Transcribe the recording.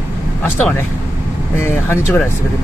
明日はね、半日ぐらい滑ります。